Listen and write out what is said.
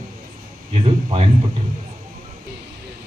இது பயன்பட்டிருக்கு.